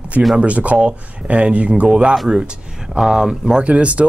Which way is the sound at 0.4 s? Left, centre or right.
Right.